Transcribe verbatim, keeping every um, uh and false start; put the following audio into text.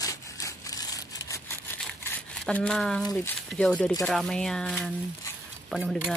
Tenang, jauh dari keramaian, penuh dengan